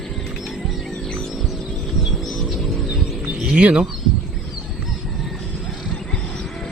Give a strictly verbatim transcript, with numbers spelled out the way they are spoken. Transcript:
Yun, oh.